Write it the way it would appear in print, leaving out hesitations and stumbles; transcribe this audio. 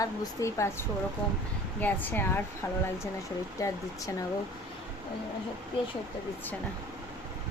বুঝতেই পারছো ওরকম গেছে, আর ভালো লাগছে না, শরীরটা আর দিচ্ছে না গো, সত্যি শরীরটা দিচ্ছে না।